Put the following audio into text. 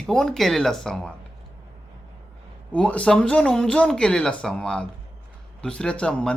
होऊन केलेला संवाद, समजून उमजून केलेला संवाद, दुसऱ्याचा मन.